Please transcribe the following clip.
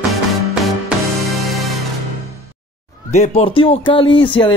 Deportivo Cali se